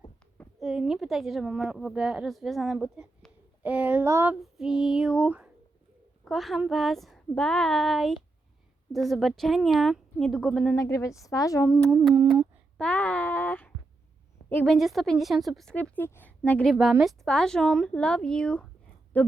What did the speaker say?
Nie pytajcie, że mam w ogóle rozwiązane buty. Love you. Kocham was. Bye. Do zobaczenia. Niedługo będę nagrywać z twarzą. Pa! Jak będzie 150 subskrypcji, nagrywamy z twarzą. Love you. Do